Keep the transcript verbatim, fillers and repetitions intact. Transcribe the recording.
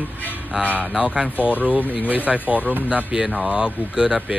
啊，然后看 forum，因为在 forum 那边哦，谷歌那边。